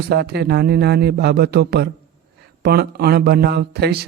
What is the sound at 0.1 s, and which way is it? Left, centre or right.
Speech, right.